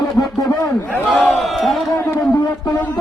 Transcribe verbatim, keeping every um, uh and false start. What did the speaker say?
Vote দেবেন? কারা কারা দেবেন? দুই হাত তোলেন।